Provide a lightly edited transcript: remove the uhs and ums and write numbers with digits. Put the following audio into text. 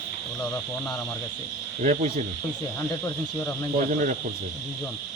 OLA OLA phone আর আমার কাছে। Rape হয়েছে নি? হয়েছে, 100% শিওর আপনার। কয়জনে রেপ করছে? দুইজন।